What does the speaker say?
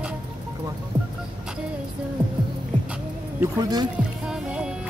Come on. You cold?